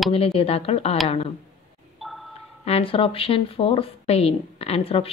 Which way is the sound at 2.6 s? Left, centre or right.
Left.